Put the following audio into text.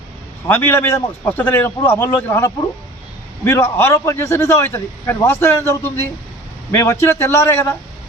హామీల మీద మాకు స్పష్టత లేనప్పుడు, అమల్లోకి రానప్పుడు మీరు ఆరోపణ చేస్తే నిజం అవుతుంది. కానీ వాస్తవం ఏం జరుగుతుంది? మేము వచ్చిన తెల్లారే కదా.